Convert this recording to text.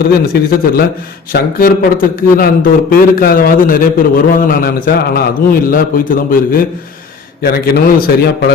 எனக்கு சீரியஸாக தெரியல. சங்கர் படத்துக்கு நான் அந்த ஒரு பேருக்காகவாவது நிறைய பேர் வருவாங்கன்னு நான் நினச்சேன். ஆனால் அதுவும் இல்லை, போயிட்டு தான் போயிருக்கு. எனக்கு என்னமோ சரியாக படம்.